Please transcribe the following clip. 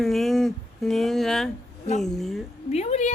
นี่ นี่นะนี่ เดี๋ยว